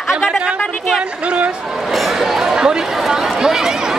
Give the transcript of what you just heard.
Agak dekatan dikit. Lurus. Mau di.